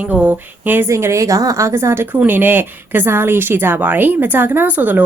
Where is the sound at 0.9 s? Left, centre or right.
Right.